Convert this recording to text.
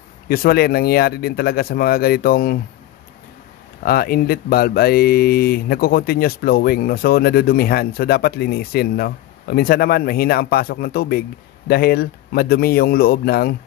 Usually, nangyayari din talaga sa mga ganitong inlet valve ay nagko-continuous flowing, no? So nadudumihan. So dapat linisin, no? O minsan naman mahina ang pasok ng tubig dahil madumi yung loob ng